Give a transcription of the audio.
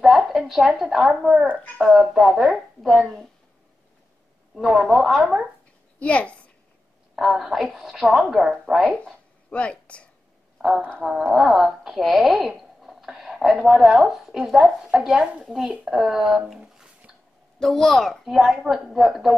That enchanted armor better than normal armor? Yes. It's stronger, right? Right. Okay. And what else? Is that again the The war. The iron, the